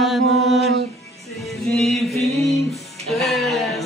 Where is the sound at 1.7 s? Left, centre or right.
Centre.